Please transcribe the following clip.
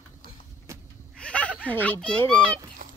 He did it.